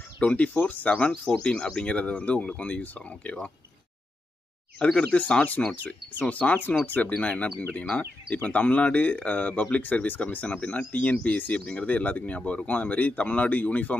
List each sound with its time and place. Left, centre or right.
0.2 s speech: left
4.7 s speech: centre
6.1 s speech: left